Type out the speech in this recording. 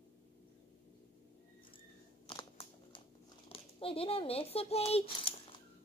Wait, did I miss a page?